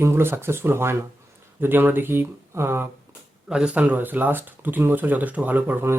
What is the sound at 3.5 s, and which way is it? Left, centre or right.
Speech, centre.